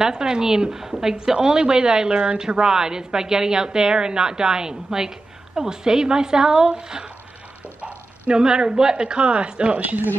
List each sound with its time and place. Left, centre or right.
0.0 s speech: right
8.4 s a woman's voice: right
9.8 s speech: right